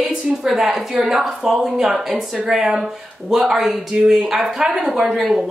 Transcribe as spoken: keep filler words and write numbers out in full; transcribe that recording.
Stay tuned for that. If you're not following me on Instagram, what are you doing? I've kind of been wondering